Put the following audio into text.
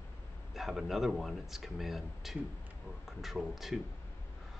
Have another one, it's Command 2 or Control 2.